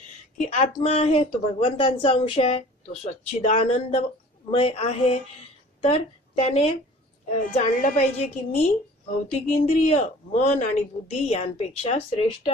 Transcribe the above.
की आत्मा आहे तो भगवंतांचा अंश आहे, तो सच्चिदानंदमय आहे. तर त्याने जाणलं पाहिजे की मी भौतिक इंद्रिय, मन आणि बुद्धी यांपेक्षा श्रेष्ठ.